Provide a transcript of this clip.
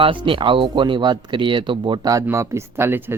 કપાસની આવકોની વાત કરીએ તો બોટાદમાં 45.